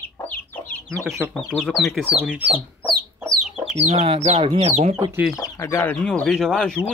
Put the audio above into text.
Nunca achou com todos, olha como é que esse é bonitinho. E na galinha é bom porque a galinha, eu vejo, ela ajuda.